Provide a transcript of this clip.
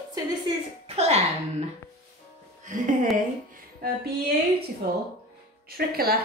So this is Clem. A beautiful tricolour